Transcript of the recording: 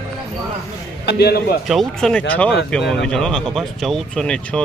1406 રૂપિયામાં વેચાણો આ કપાસ, 1406.